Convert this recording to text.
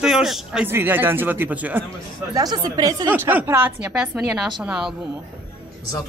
Još, a izvini, ajde Anđela, ti pa ću ja. Zašto se Predsednička pratnja pesma nije našla na albumu? Zato.